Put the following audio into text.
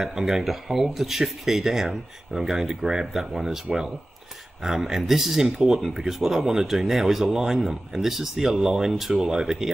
I'm going to hold the shift key down and I'm going to grab that one as well. And this is important because what I want to do now is align them. And this is the align tool over here.